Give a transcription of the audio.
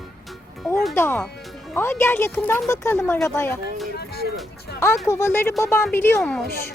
Orada. Aa, gel yakından bakalım arabaya. Aa, kovaları babam biliyormuş.